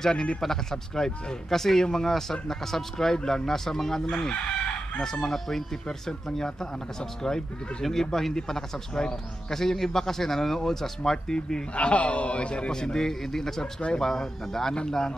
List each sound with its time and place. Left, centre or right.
0.0 s a man's voice: centre
3.2 s a man's voice: left
3.4 s a man's voice: centre
11.7 s a man's voice: left
12.7 s a man's voice: centre